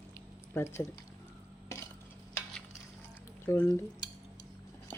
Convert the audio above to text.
పచ్చడి చూడండి.